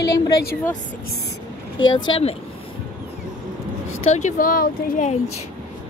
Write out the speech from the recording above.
Lembrou de vocês. E eu também. Estou de volta, gente.